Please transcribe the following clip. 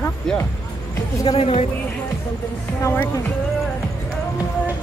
Yeah. It's gonna wait. Not working.